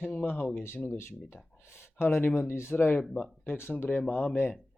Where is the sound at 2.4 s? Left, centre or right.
Left.